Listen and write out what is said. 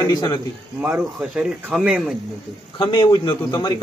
Condition હતી? મારું શરીર ખમે એમ જ નહોતું. ખમે એવું જ નહોતું તમારી.